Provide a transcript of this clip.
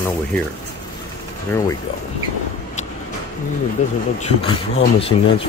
Over here. There we go. It doesn't look too promising, that's